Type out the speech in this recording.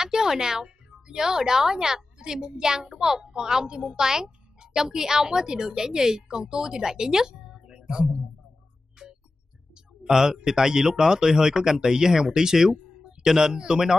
Chứ hồi nào? Tôi nhớ hồi đó nha, tôi thi môn văn đúng không? Còn ông thi môn toán. Trong khi ông á thì được giải nhì, còn tôi thì đoạt giải nhất. Ờ, thì tại vì lúc đó tôi hơi có ganh tị với heo một tí xíu, cho nên tôi mới nói.